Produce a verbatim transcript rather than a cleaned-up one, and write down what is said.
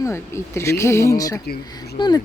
Ну, і трішки Приємно, але інше. такі дуже Ну, не.